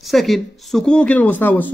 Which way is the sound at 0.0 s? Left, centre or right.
Centre.